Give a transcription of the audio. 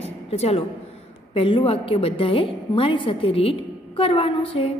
તો ચાલો, પહેલું વાક્ય બધાએ મારી સાથે રીડ કરવાનું છે.